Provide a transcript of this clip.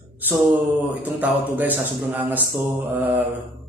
So, itong tao to guys, sobrang angas to.